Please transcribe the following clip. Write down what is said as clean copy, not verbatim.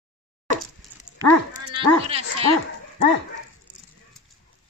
No, ancora c'è.